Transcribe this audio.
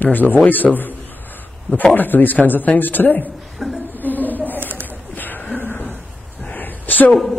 There's the voice of the product of these kinds of things today. So,